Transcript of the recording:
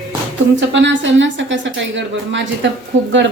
तुमचं पण असेल ना सकाळ सकाळी गडबड? माझी तर खूप गडबड.